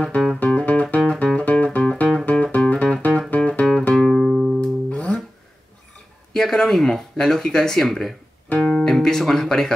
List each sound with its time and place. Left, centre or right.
0.0 s music: centre
3.9 s music: centre
4.6 s music: centre
6.3 s speech: centre